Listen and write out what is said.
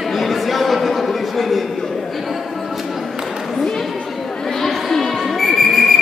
Нельзя вот это движение делать.